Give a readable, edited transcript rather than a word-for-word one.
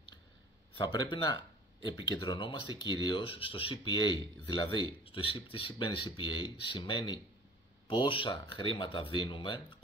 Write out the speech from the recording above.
Θα πρέπει να επικεντρωνόμαστε κυρίως στο CPA, δηλαδή τι σημαίνει CPA; Σημαίνει πόσα χρήματα δίνουμε.